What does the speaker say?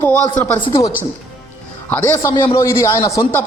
పోవాల్సిన పరిస్థితి వచ్చింది. అదే సమయంలో ఇది ఆయన సొంత.